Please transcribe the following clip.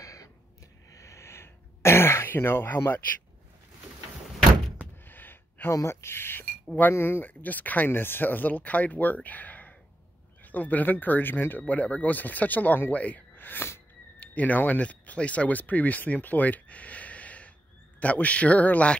You know, how much one just kindness, a little kind word, a little bit of encouragement, whatever, goes such a long way. You know, and the place I was previously employed, that was sure lacking.